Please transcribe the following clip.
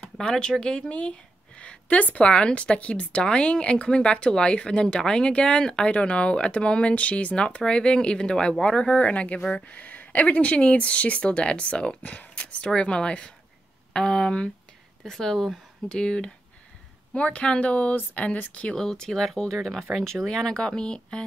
manager gave me. This plant that keeps dying and coming back to life and then dying again. I don't know. At the moment, she's not thriving, even though I water her and I give her everything she needs. She's still dead. So, story of my life. This little dude. More candles and this cute little tea light holder that my friend Juliana got me.